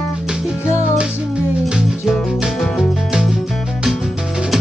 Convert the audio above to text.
He calls your name, Jolene.